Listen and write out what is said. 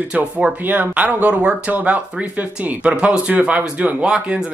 till 4 p.m., I don't go to work till about 3:15. But opposed to if I was doing walk-ins and